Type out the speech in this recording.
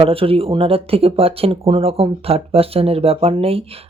সরাসরি ওনারের থেকে পাচ্ছেন, কোনো রকম থার্ড পার্সনের ব্যাপার নেই।